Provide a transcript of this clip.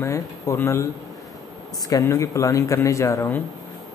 मैं coronal scanning की planning करने जा रहा हूँ।